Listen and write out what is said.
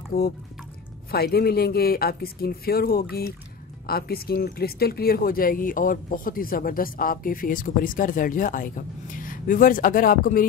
आपको फ़ायदे मिलेंगे, आपकी स्किन फेयर होगी, आपकी skin crystal clear हो जाएगी और बहुत ही ज़बरदस्त आपके फेस के ऊपर इसका रिज़ल्ट जो है आएगा। व्यूअर्स, अगर आपको मेरी